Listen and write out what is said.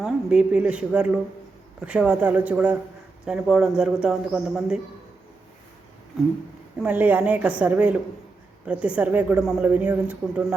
బీపీలు, షుగర్లు, పక్షవాతాలు వచ్చి కూడా చనిపోవడం జరుగుతూ ఉంది కొంతమంది. మళ్ళీ అనేక సర్వేలు, ప్రతి సర్వే కూడా మమ్మల్ని వినియోగించుకుంటున్నారు.